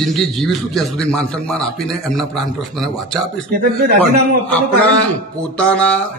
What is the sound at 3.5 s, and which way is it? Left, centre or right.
Speech, right.